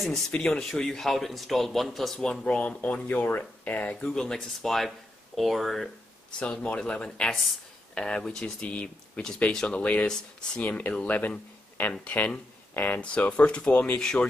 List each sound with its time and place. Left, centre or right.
0.3 s speech: centre
2.6 s speech: left
4.0 s speech: centre
6.4 s speech: centre
8.5 s speech: left
10.6 s speech: left
12.7 s speech: left
13.0 s speech: centre
13.9 s speech: centre